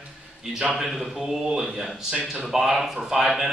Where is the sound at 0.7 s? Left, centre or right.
Centre.